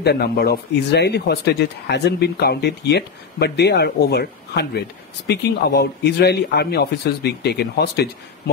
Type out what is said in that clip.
The number of Israeli hostages hasn't been counted yet, but they are over 100. Speaking about Israeli army officers being taken hostage,